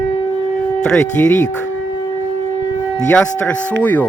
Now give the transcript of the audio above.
Третій рік. Я стресую.